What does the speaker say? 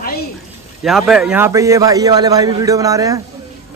यहाँ पे ये भाई, ये वाले भाई भी वीडियो बना रहे हैं।